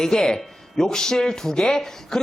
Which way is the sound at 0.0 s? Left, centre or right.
Centre.